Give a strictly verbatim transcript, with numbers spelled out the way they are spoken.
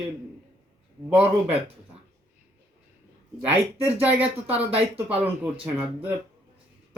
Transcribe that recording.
বড় ব্যর্থতা। দায়িত্বের জায়গায় তো তারা দায়িত্ব পালন করছে না।